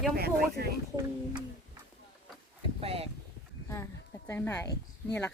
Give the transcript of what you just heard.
ชมพูสีชมพู แปลก เป็นจังไหนนี่ล่ะ.